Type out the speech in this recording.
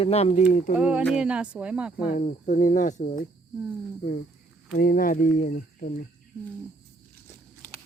หน้ามันดีตัวนี้ เอออันนี้น่าสวยมากมาก ตัวนี้หน้าสวย อืม อันนี้หน้าดีอันนี้ตัวนี้ อืม